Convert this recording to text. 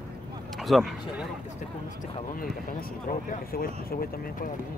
What's up? Seguro que esté con este cabrón el que apenas entró, porque ese güey también juega bien.